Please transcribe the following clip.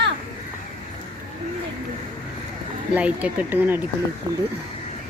ലൈറ്റൊക്കെ ഇട്ട് ഇങ്ങനെ അടിപൊളിയാക്കിയിട്ടുണ്ട്.